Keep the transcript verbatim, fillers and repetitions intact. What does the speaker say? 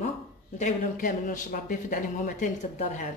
ندعيو لهم كامل ان شاء الله ربي يفد عليهم هما تاني الدار هذا.